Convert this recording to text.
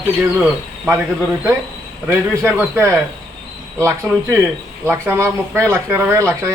గేదెలు మా దగ్గర దొరుకుతాయి. రేటు విషయానికి వస్తే 1,00,000 నుంచి 1,30,000, 1,20,000, 1,50,000.